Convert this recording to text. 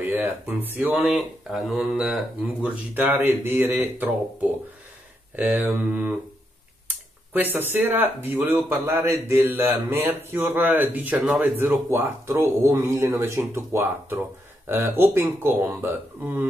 Attenzione a non ingurgitare e bere troppo. Questa sera vi volevo parlare del Merkur 1904 o 1904 Open Comb, un